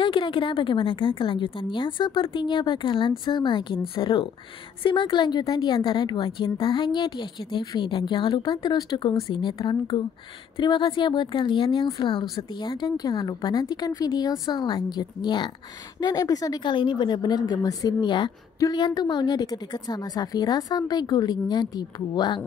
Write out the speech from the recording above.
Kira-kira bagaimanakah kelanjutannya? Sepertinya bakalan semakin seru. Simak kelanjutan di antara dua cinta hanya di SCTV dan jangan lupa terus dukung sinetronku. Terima kasih ya buat kalian yang selalu setia dan jangan lupa nantikan video selanjutnya. Dan episode kali ini benar-benar gemesin ya. Julian tuh maunya deket-deket sama Safira sampai gulingnya dibuang.